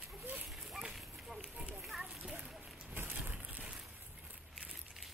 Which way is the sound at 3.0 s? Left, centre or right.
Right.